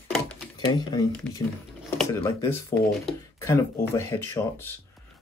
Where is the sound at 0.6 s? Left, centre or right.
Centre.